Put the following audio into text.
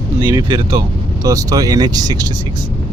नेहमी फिरतो तो असतो NH 66.